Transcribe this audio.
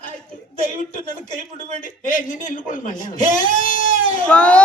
ಆಯ್ತು. ದಯವಿಟ್ಟು ನನ್ನ ಕೈ ಬಿಡಬೇಡಿ. ಏ, ನಿನ್ನೆ ಹಿಡ್ಕೊಳ್ಳಿ ಮಾಡಿ. ಹೇ.